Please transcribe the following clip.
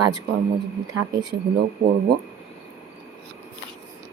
কাজকর্ম যদি থাকে সেগুলোও করব।